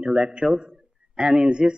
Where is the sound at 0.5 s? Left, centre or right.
Right.